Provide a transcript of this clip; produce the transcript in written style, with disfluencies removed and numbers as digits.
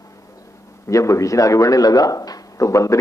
जब विभीषण आगे बढ़ने लगा तो बंदर।